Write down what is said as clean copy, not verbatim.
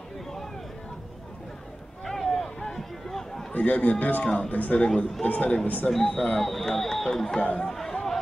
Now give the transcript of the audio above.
They gave me a discount. They said it was 75. I got it for 35.